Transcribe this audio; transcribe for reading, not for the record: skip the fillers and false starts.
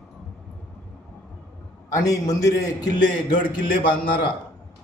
आणि मंदिरे, किल्ले, गड किल्ले बांधणारा.